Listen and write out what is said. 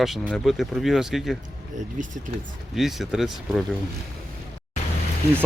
Не битий, пробіга скільки? 230. 230 пробігу. Nissan.